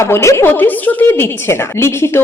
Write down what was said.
বলে প্রতিশ্রুতি দিচ্ছে না। লিখিত।